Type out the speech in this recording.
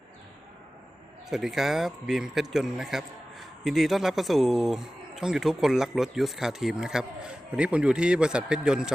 สวัสดีครับบีมเพชรยนต์นะครับ ยินดีต้อนรับเข้าสู่ช่อง YouTube คนรักรถ Used Car Team นะครับ วันนี้ผมอยู่ที่บริษัทเพชรยนต์